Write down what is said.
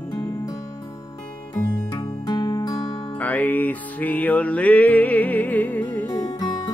I see your lips.